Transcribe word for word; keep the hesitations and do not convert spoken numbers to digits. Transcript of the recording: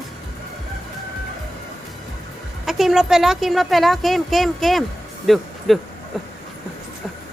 อะคิมลบไปแล้วคิมลบไปแล้วคิมคิมคิมดูดู